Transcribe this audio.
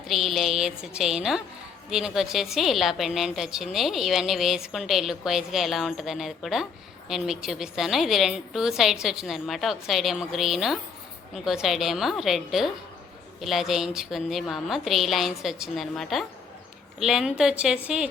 3 layers chain. దీనికి వచ్చేసి ఇలా పెండెంట్ వచ్చింది. ఇవన్నీ వేసుకుంటే లుక్ వైజ్గా ఎలా ఉంటుంది అనేది కూడా నేను మీకు చూపిస్తాను. ఇది 2 సైడ్స్ వచ్చింది అనమాట. ఒక సైడ్ ఏమో గ్రీన్, ఇంకో సైడ్ ఏమో రెడ్. ఇలా చేయించుకుంది మా అమ్మ. 3 లైన్స్ వచ్చిందనమాట. లెంత్ వచ్చేసి